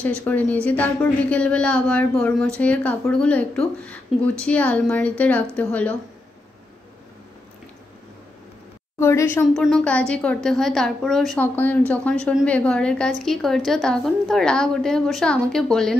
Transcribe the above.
শেষ করে নিয়েছি। তারপর বিকেলবেলা আবার বরমশাইয়ের কাপড়গুলো একটু গুছিয়ে আলমারিতে রাখতে হলো। ঘরের সম্পূর্ণ কাজই করতে হয়, তারপরেও সকল যখন শুনবে ঘরের কাজ কী করছো, তখন তো রাগ উঠে অবশ্য আমাকে বলে।